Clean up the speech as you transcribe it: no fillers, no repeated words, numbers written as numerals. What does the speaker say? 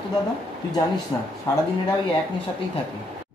তো দাদা, তুই জানিস না, সারাদিন এরা ওই এক নেশাতেই থাকে।